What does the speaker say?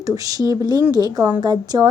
শিবলিঙ্গে গঙ্গার জল।